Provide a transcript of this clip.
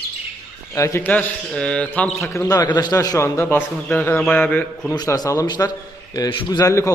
Erkekler tam takımında arkadaşlar şu anda. Baskınlıklarını falan bayağı bir kurmuşlar, sağlamışlar. Şu güzellik.